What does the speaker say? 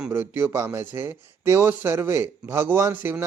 મૃત્યુ પામે છે, તેઓ સર્વે ભગવાન શિવના.